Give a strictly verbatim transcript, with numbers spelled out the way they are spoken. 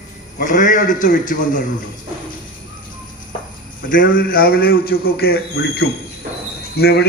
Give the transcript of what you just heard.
വളരെ അടുത്ത വ്യക്തിബന്ധമാണുള്ളത്. അദ്ദേഹം രാവിലെ ഉച്ചക്കൊക്കെ വിളിക്കും, ഇന്നെവിടെ.